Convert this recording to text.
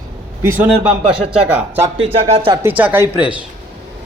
পিছনের বাম পাশের চাকা, চারটি চাকা, চারটি চাকাই ফ্রেশ।